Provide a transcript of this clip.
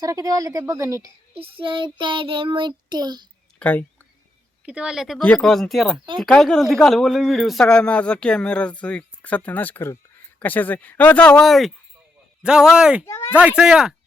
Sir, किती वाजले ते बघ नीट. काय? किती वाजले ते बघ. 1 वाजून 13. ती काय करेल? ती घालवलं व्हिडिओ सगळा, माझा कॅमेराचा सत्यानाश करेल. कशाचं? अ जावाय जावाय, जायचं या.